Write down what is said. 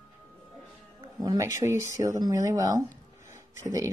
You want to make sure you seal them really well so that you